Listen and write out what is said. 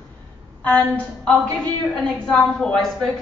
And I'll give you an example. I spoke